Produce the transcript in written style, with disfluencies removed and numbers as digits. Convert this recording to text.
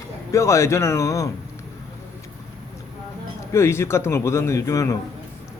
뼈가 예전에는 뼈 이식 같은 걸 못 했는데 요즘에는.